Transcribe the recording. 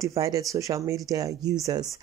Divided social media users.